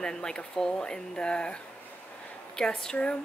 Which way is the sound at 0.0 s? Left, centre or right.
Centre.